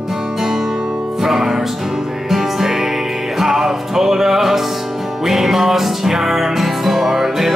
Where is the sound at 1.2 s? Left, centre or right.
Centre.